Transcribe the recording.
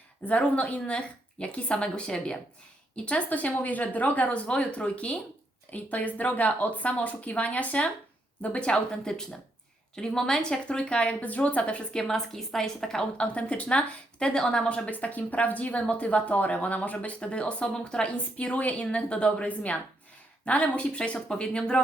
Zarówno innych, jak i samego siebie. I często się mówi, że droga rozwoju trójki i to jest droga od samooszukiwania się do bycia autentycznym. Czyli w momencie, jak trójka jakby zrzuca te wszystkie maski i staje się taka autentyczna, wtedy ona może być takim prawdziwym motywatorem, ona może być wtedy osobą, która inspiruje innych do dobrych zmian. No ale musi przejść odpowiednią drogę.